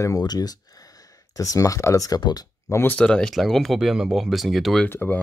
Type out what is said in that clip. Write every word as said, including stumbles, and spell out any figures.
Emojis. Das macht alles kaputt. Man muss da dann echt lang rumprobieren, man braucht ein bisschen Geduld, aber